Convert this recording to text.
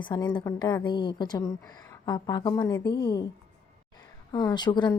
ఎందుకంటే అది కొంచెం ఆ పాకం అనేది షుగర్.